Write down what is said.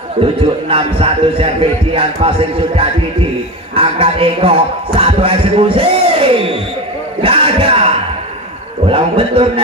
7-6-1 servis Dian, passing sudah Didi, angkat Eko, satu eksekusi gagal, bola membentur.